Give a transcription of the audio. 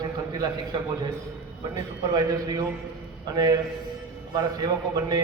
ખંતીલા શિક્ષકો છે. બંને સુપરવાઇઝરશ્રીઓ અને અમારા સેવકો બંને.